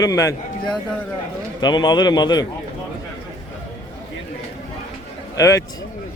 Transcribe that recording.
Ben. İleride herhalde o. Tamam, alırım alırım. Evet.